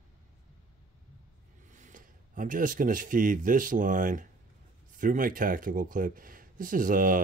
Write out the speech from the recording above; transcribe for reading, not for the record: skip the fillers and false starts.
I'm just going to feed this line through my tactical clip. This is a